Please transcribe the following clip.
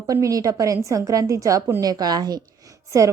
मिनिटापर्यंत संक्रांतीचा पुण्यकाळ आहे. सर्व.